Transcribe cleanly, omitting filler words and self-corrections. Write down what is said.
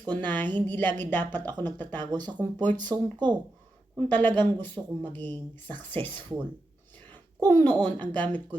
Ko na hindi lagi dapat ako nagtatago sa comfort zone ko kung talagang gusto kong maging successful. Kung noon ang gamit ko